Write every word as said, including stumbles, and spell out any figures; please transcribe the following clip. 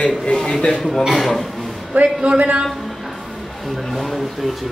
এইটা একটু বন্ধ কর। ওয়েট, নড়বে না। বন্ধ করতে বলছি।